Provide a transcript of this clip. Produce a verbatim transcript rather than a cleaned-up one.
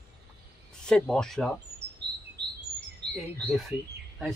Cette branche-là est greffée.